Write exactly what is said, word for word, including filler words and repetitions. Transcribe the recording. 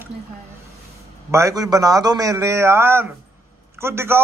आपने खाया। भाई कुछ बना दो मेरे लिए यार, कुछ दिखाओ।